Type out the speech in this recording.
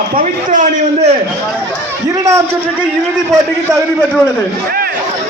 பவித்ரா அணி வந்து இரண்டாம் சுற்றுக்கு இறுதி போட்டிக்கு தகுதி பெற்றுள்ளது.